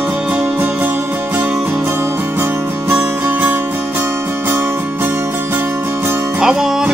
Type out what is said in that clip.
I want to